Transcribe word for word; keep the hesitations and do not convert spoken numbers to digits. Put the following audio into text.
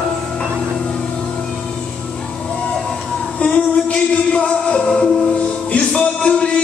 Ne me quitte pas, il faut oublier.